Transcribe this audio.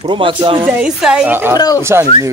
Pro Max ama? Kuja hii side, bro. Usha nini?